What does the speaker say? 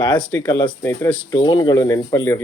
Plastic ಅಲ್ಲ ಸ್ನೇಹಿತರೆ, ಸ್ಟೋನ್ಗಳು ನೆನಪಲ್ಲಿರಲಿ.